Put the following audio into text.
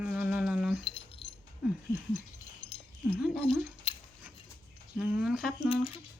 นอนนอนนอนนอน นอนได้นะ นอนครับนอนครับ